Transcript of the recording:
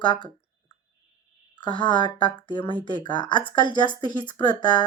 का का टाकते माहिती आहे का? आजकाल जास्त हीच प्रथा.